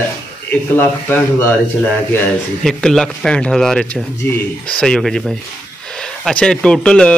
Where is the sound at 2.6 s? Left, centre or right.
Centre.